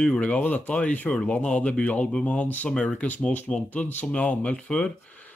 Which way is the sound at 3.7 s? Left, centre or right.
Left.